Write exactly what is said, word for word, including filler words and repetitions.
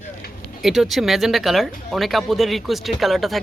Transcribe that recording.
এটা হচ্ছে magenta colour, অনেক আপুদের রিকোয়েস্টের কালারটা থাকবে।